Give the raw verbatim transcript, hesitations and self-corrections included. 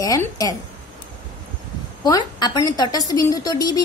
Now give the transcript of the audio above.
M L. પણ આપણને તટસ્થ બિંદુ તો ડીબી.